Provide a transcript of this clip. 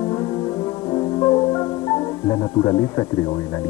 La naturaleza creó el